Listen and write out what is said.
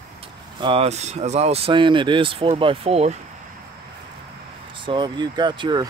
As I was saying, it is 4x4. So if you got your